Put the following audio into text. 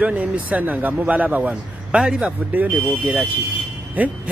N'emisana nga mubalaba wano, baali bavuddeyo ne boogera ki? Eh?